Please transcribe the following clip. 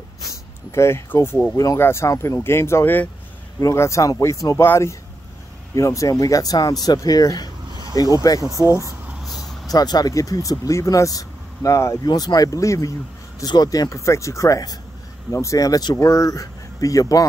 Okay, go for it. We don't got time to play no games out here. We don't got time to wait for nobody. You know what I'm saying? We got time to sit up here and go back and forth. Try to get people to believe in us. Nah, if you want somebody to believe in you, just go out there and perfect your craft. You know what I'm saying? Let your word be your bond.